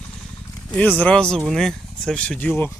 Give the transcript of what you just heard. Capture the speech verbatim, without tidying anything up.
І зразу вони це все діло.